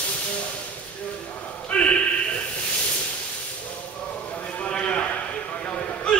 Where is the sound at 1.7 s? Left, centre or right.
Left.